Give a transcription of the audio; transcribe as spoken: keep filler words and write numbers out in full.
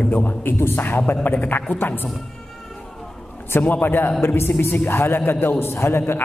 Berdoa. Itu sahabat pada ketakutan semua. Semua pada berbisik-bisik, halaka Daus, halaka.